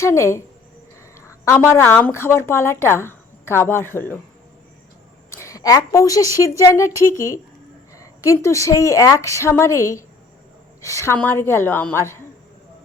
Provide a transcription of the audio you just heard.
এখানে আমার আম খাবার পালাটা কাবার হলো। এক পৌষে শীত যায় না ঠিকই, কিন্তু সেই এক সামারেই সামার গেল আমার।